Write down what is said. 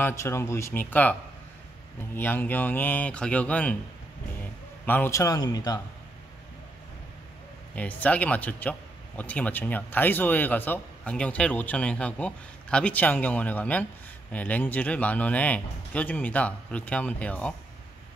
처럼 보이십니까? 네, 이 안경의 가격은 15,000원입니다. 예, 싸게 맞췄죠? 어떻게 맞췄냐? 다이소에 가서 안경 새로 5,000원에 사고 다비치 안경원에 가면 렌즈를 10,000원에 껴줍니다. 그렇게 하면 돼요.